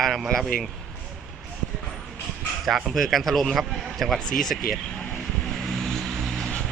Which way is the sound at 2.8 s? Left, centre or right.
Centre.